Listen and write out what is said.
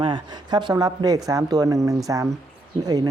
มาครับสำหรับเลข 3 ตัว 113 เอ้ย